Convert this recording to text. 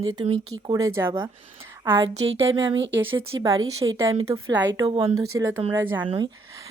যে তুমি কি করে যাবা। আর যেই টাইমে আমি এসেছি বাড়ি সেই টাইমে তো ফ্লাইটও বন্ধ ছিল, তোমরা জানোই।